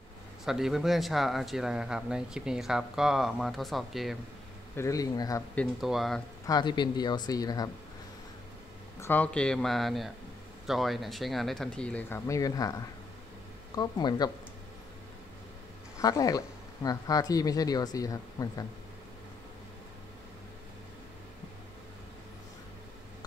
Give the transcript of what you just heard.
สวัสดีเพื่อนๆชาว RG นะครับ ในคลิปนี้ครับก็มาทดสอบเกม Elden Ring นะครับ เป็นตัวภาคที่เป็น DLC นะครับ เข้าเกมมาเนี่ย จอยเนี่ยใช้งานได้ทันทีเลยครับ ไม่มีปัญหา ก็เหมือนกับ ภาคแรกแหละนะภาคที่ไม่ใช่ DLC ครับ เหมือนกัน